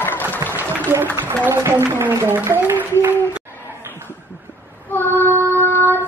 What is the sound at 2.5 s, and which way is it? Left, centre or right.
Music, right.